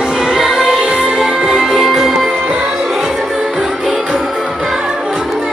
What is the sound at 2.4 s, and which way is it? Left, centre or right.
Music, right.